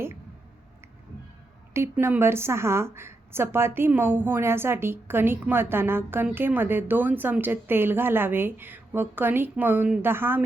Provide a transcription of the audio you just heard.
टीप number 6, चपाती मऊ होण्यासाठी कणिक मळताना कणकेमध्ये 2 चमचे तेल घालावे व कणिक मळून 10.